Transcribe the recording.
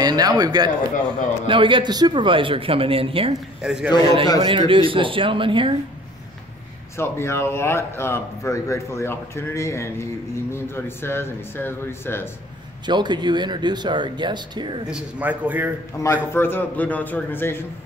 And now we've got the supervisor coming in here. And you want to introduce this gentleman here? He's helped me out a lot. Very grateful for the opportunity, and he means what he says, and he says what he says. Joel, could you introduce our guest here? This is Michael here. I'm Michael Firtha, Blue Notes Organization.